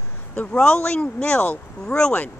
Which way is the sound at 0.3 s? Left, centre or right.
Left.